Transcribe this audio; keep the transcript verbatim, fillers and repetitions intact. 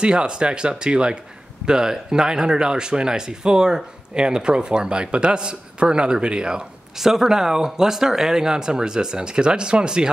See how it stacks up to like the nine hundred dollar Schwinn I C four and the ProForm bike, but that's for another video. So for now, let's start adding on some resistance because I just wanna see how